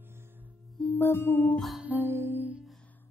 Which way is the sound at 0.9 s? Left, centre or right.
Left.